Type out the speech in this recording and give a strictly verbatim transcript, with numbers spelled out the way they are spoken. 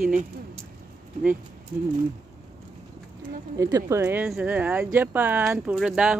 Ne. Ne. Hmm. Ito po, yan sa Japan, puro dahon.